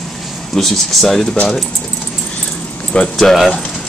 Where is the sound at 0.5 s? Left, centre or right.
Centre.